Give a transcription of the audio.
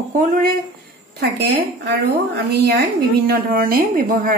সকলোৰে থাকে আৰু আমি ইয়াক বিভিন্ন ধৰণে ব্যৱহাৰ।